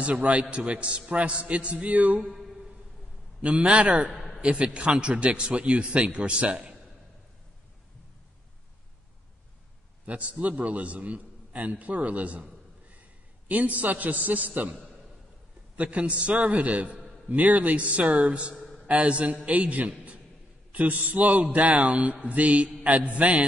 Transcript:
A right to express its view, no matter if it contradicts what you think or say. That's liberalism and pluralism. In such a system, the conservative merely serves as an agent to slow down the advance.